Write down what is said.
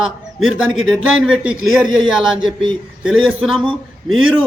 మీరు దానికి dead line పెట్టి క్లియర్ చేయాలని చెప్పి తెలియజేస్తున్నాము. మీరు.